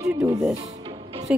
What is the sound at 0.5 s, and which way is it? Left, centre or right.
Music, right.